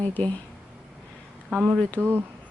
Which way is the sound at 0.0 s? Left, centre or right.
Left.